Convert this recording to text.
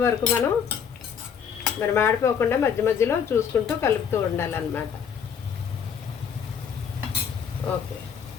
వరకు మనం మరి మాడిపోకుండా మధ్య మధ్యలో చూసుకుంటూ కలుపుతూ ఉండాలన్నమాట. ఓకే.